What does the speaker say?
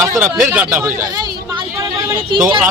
রাস্তাটা ফের গাড্ডা হয়ে যায়। তো।